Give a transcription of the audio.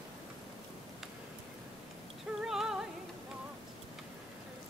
Trying not to.